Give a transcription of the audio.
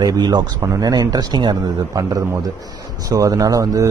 வீலாக்ஸ் பண்ணணும். ஏன்னா இன்ட்ரெஸ்டிங்காக இருந்தது பண்ணுறது போது. ஸோ அதனால் வந்து.